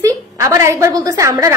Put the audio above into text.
আবার আরেকবার বলতেছে আমরা।